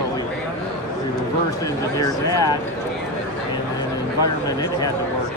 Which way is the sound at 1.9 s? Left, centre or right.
Centre.